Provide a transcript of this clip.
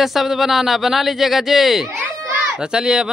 शब्द बनाना, बना लीजिएगा जी। तो चलिए।